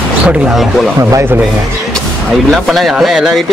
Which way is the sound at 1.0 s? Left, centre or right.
Right.